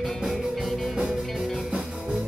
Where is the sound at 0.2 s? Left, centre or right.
Centre.